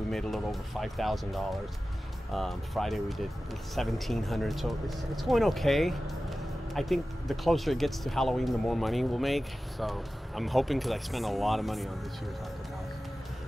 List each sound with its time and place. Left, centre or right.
0.1 s speech: centre